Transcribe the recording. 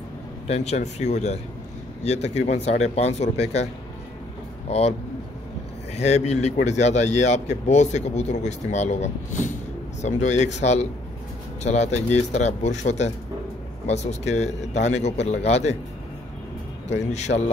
Tension free हो जाए। ये तकरीबन 550 रुपये का है और है भी लिक्विड ज़्यादा। ये आपके बहुत से कबूतरों को इस्तेमाल होगा, समझो एक साल चलाता है। ये इस तरह बुरश होता है, बस उसके दाने के ऊपर लगा दें तो इंशाअल्लाह।